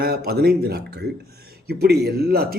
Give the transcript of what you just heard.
15 நாட்கள், இப்படி எல்லாத்தையும்.